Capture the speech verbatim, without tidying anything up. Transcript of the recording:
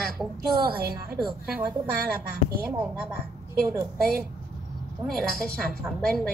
Cũng chưa hề nói được. Sang gói thứ ba là bà hé mồm ra bà kêu được tên. Cái này là cái sản phẩm bên mình.